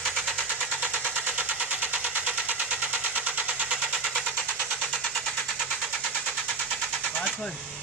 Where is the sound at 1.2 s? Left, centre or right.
Right.